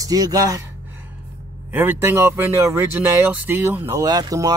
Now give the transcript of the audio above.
Still got everything up in the original still. No aftermarket.